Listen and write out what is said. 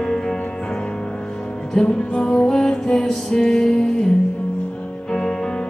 Don't know what they're saying.